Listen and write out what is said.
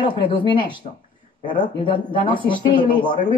Preduzmi nešto. Pero, Ili da nosiš ti ili...